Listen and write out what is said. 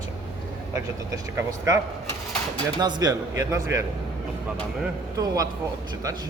Także to też ciekawostka. Jedna z wielu. Jedna z wielu. Odkładamy. Tu łatwo odczytać.